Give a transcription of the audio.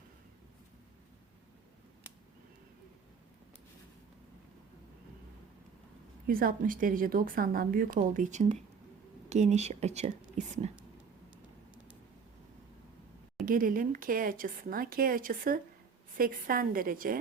160 derece 90'dan büyük olduğu için de geniş açı ismi. Gelelim K açısına. K açısı 80 derece.